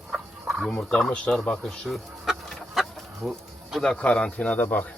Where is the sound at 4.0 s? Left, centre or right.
Centre.